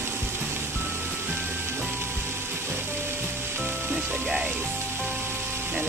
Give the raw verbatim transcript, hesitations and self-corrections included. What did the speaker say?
Na siya, guys.